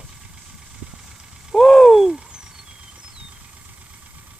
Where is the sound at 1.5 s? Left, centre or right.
Centre.